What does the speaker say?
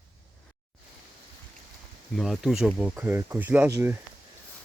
No a tuż obok koźlarzy.